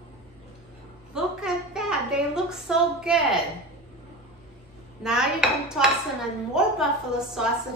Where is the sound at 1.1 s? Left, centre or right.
Centre.